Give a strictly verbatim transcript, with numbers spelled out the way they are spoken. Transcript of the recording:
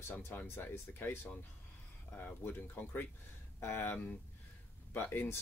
Sometimes that is the case on uh, wood and concrete. Um, but in